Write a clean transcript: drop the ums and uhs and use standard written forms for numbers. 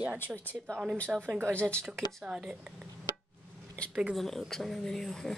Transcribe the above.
He actually tipped that on himself and got his head stuck inside it. It's bigger than it looks on the video.